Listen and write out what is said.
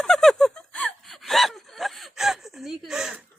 นี่คือแบบ